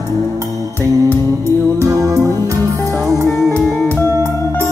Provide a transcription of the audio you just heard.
Tình yêu núi sông.